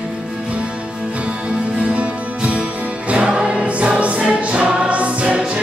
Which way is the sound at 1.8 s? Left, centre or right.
Right.